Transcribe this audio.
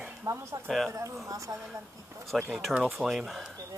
Yeah. It's like an eternal flame.